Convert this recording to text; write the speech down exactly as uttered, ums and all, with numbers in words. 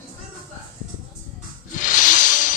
(no speech)